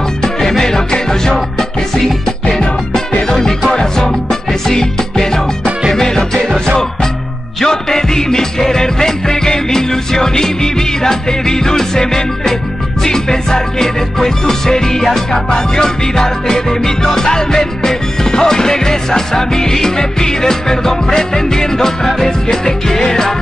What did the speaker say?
Que me lo quedo yo, que sí, que no, te doy mi corazón, que sí, que no, que me lo quedo yo. Yo te di mi querer, te entregué mi ilusión y mi vida te di dulcemente, sin pensar que después tú serías capaz de olvidarte de mí totalmente. Hoy regresas a mí y me pides perdón, pretendiendo otra vez que te quiera.